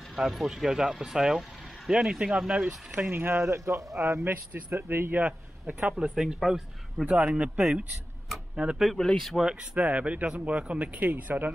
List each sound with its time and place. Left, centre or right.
0.1 s speech: centre
3.1 s speech: right
4.2 s speech: right
5.7 s speech: right
7.1 s speech: right
8.9 s speech: centre
9.4 s speech: centre
9.8 s speech: right